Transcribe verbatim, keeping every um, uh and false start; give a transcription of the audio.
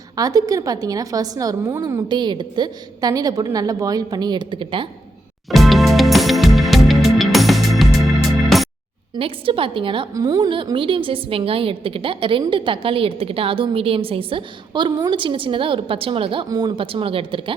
அதுக்குன்னு பார்த்தீங்கன்னா ஃபர்ஸ்ட் நான் ஒரு மூணு முட்டையை எடுத்து தண்ணியில் போட்டு நல்லா பாயில் பண்ணி எடுத்துக்கிட்டேன். நெக்ஸ்ட்டு பார்த்தீங்கன்னா மூணு மீடியம் சைஸ் வெங்காயம் எடுத்துக்கிட்டேன், ரெண்டு தக்காளி எடுத்துக்கிட்டேன், அதுவும் மீடியம் சைஸு. ஒரு மூணு சின்ன சின்னதாக ஒரு பச்சை மிளகா, மூணு பச்சை மிளகா எடுத்திருக்கேன்.